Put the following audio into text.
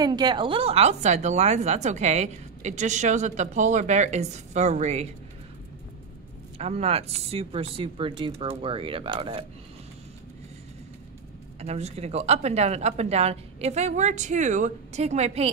And get a little outside the lines, that's okay. It just shows that the polar bear is furry. I'm not super, super duper worried about it. And I'm just going to go up and down and up and down. If I were to take my paint